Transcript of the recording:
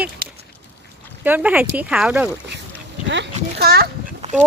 โยนไปให้สีขาวดง สีขาว โอ